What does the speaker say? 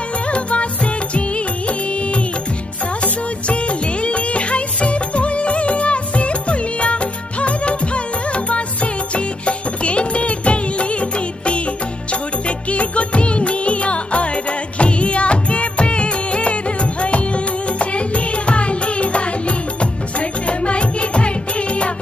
फलवा से जी। सासू जी ले ली है से पुलिया भरल फलवा से जी। केने गईली दीदी छोटकी गोतिनिया अरघिया के बेर भइल। चली हाली हाली छठ माई के घटिया।